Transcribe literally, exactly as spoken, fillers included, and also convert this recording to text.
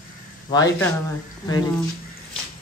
Wife है ना मैं मेरी। हाँ।